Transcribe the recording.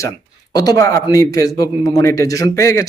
চান, অথবা আপনি ফেসবুক মনিটাইজেশন পেয়ে গেছেন।